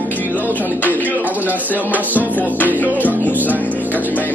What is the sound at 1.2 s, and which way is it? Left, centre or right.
Speech, right.